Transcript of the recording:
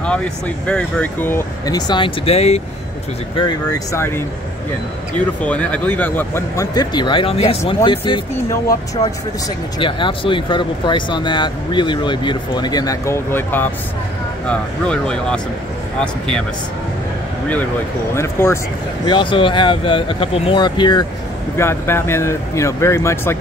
Obviously, very, very cool. And he signed today, which was very, very exciting. Again, beautiful. And I believe at what, 150, right, on these? Yes, 150, no upcharge for the signature. Yeah, absolutely incredible price on that. Really, really beautiful. And again, that gold really pops. Really, really awesome, awesome canvas. Really, really cool. And then, of course, we also have a couple more up here. We've got the Batman, you know, very much like